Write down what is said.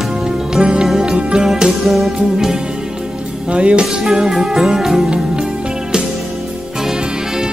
Tanto, tanto, tanto, ah, eu te amo tanto.